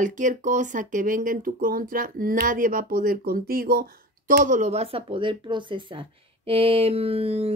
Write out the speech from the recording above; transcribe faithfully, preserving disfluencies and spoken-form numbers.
Cualquier cosa que venga en tu contra, nadie va a poder contigo, todo lo vas a poder procesar. Eh,